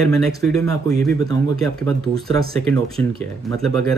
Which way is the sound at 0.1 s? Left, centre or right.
Centre.